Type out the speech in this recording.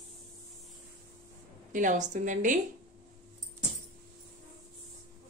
ఇలా వస్తుందండి.